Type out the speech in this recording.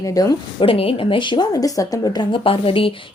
உடனே நம்ம சிவா வந்து சத்தம் போடுறாங்க, பார்வதி.